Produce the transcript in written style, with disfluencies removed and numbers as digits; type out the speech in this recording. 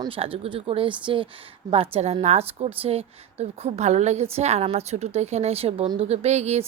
সাজুগুজু করে এসছে, বাচ্চারা নাচ করছে, তো খুব ভালো লেগেছে। আর আমার ছোটো তো এখানে এসে বন্ধুকে পেয়ে গিয়েছে।